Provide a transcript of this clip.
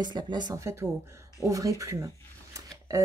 Laisse la place en fait aux vraies plumes.